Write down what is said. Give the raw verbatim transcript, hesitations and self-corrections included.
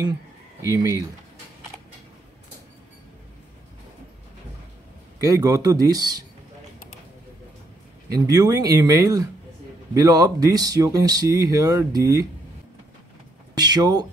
Email. Okay, go to this. In viewing email, below of this you can see here the show.